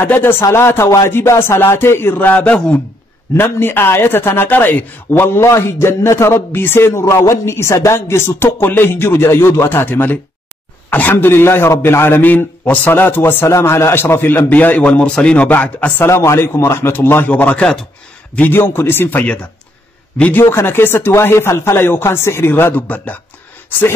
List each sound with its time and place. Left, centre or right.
0.0 s a man's voice: left
3.3 s a man's voice: left
14.5 s speech: left
16.1 s a man's voice: left
20.3 s a man's voice: left